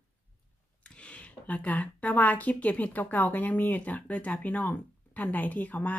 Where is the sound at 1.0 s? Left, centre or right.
Left.